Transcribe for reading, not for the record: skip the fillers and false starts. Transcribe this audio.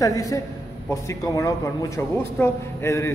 Dice, pues sí, como no, con mucho gusto.